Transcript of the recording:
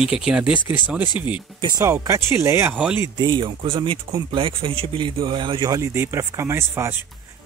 Link aqui na descrição desse vídeo. Pessoal, Cattleya Holiday é um cruzamento complexo, a gente habilitou ela de Holiday para ficar mais fácil.